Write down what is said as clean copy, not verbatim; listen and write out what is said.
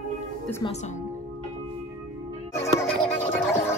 This is my song.